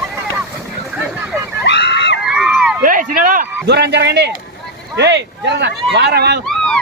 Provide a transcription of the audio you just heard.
ఏ చిన్నడా, దూరం జరగండి. ఏ జరగ వారా.